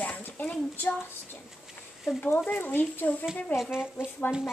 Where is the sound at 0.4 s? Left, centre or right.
Left.